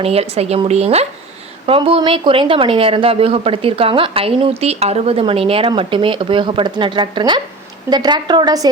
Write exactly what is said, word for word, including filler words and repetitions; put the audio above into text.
பணிகள் செய்ய முடியுங்க. ரொம்பவுமே குறைந்த மணி நேரம் தான் உபயோகப்படுத்தியிருக்காங்க. ஐநூற்றி அறுபது மணி நேரம் மட்டுமே உபயோகப்படுத்தின டிராக்டருங்க. இந்த டிராக்டரோட.